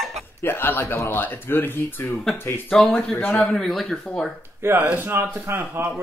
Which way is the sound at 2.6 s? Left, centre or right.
Centre.